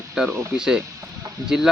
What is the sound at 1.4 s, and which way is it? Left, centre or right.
Speech, right.